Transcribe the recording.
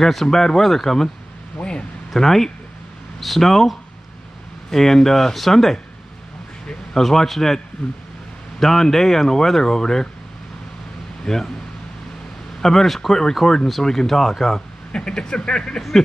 Got some bad weather coming. When? Tonight, snow, and Sunday. Oh, shit. I was watching that Don Day on the weather over there. Yeah. I better quit recording so we can talk, huh? It doesn't matter to me.